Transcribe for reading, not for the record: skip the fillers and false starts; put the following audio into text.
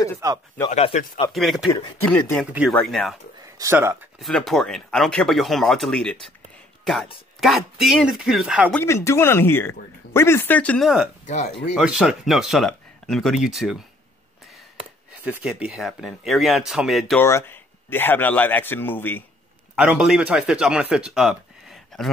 Search this up. No, I gotta search this up. Give me the computer. Give me the damn computer right now. Shut up. This is important. I don't care about your homework. I'll delete it. God damn, this computer's hot. What you been doing on here? What you been searching up? God, oh, shut up. No, shut up. Let me go to YouTube. This can't be happening. Ariana told me that Dora, they're having a live action movie. I don't believe it until I search. I'm gonna search up.